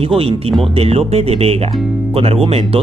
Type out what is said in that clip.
Amigo íntimo de Lope de Vega, con argumentos.